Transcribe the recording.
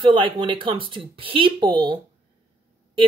Feel like when it comes to people,